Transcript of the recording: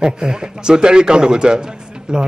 So Terry come the hotel? No.